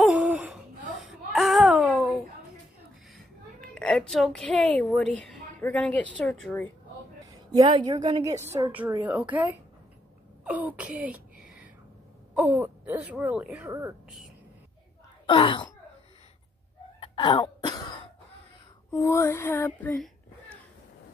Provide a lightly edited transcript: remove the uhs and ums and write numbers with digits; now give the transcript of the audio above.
Oh. Ow. It's okay, Woody. You're gonna get surgery. Yeah, you're gonna get surgery, okay? Okay. Oh, this really hurts. Ow. Ow. What happened?